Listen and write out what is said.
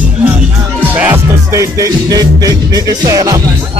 Bastards, they saying I'm.